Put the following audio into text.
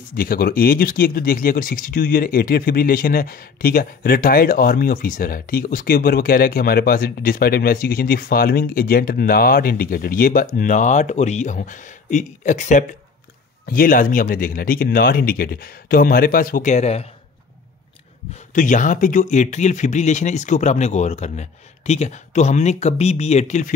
देखा करो, एज उसकी एक तो देख लिया करो, 62 year, atrial fibrillation है, ठीक है, retired army officer है, ठीक है। उसके ऊपर वो कह रहा है कि हमारे पास despite investigation the following agent not indicated, ये नॉट और ये एक्सेप्ट, ये लाजमी आपने देखना है, ठीक है, not indicated. तो हमारे पास वो कह रहा है, तो यहाँ पे जो एट्रियल फिब्रिलेशन है इसके ऊपर आपने गौर करना है, ठीक है। तो हमने कभी भी एट्रियल